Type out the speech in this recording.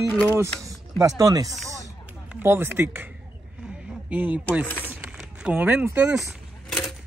Y los bastones, pole stick. Y pues, como ven ustedes,